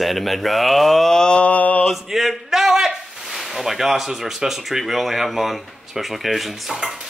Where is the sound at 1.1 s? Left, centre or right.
Left.